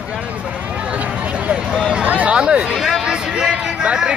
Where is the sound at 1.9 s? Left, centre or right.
Right.